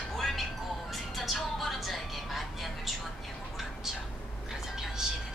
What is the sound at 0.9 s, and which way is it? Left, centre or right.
Vehicle, centre.